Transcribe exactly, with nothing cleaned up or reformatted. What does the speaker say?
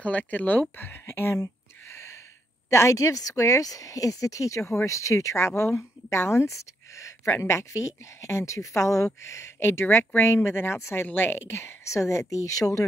Collected Lope. And the idea of squares is to teach a horse to travel balanced, front and back feet, and to follow a direct rein with an outside leg so that the shoulder